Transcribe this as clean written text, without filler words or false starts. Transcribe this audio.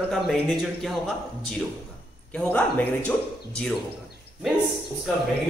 का मैग्नीट्यूड क्या होगा? जीरो होगा। क्या होगा? मैग्नीट्यूड जीरो होगा। मींस उसका।